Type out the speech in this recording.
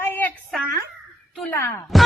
एक सांग तुला.